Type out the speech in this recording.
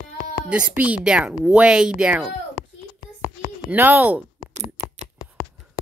The speed down. Way down. No, keep the speed. No.